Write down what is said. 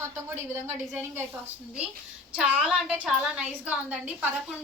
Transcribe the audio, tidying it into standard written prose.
మొత్తం కూడా ఈ విధంగా డిజైనింగ్ అయితే వస్తుంది. చాలా అంటే చాలా నైస్ గా ఉందండి. 11.